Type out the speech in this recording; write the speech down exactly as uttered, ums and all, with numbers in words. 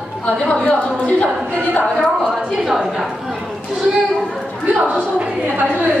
啊，你好，于老师，我就想跟你打个招呼啊，介绍一下。其实于老师说不定还是。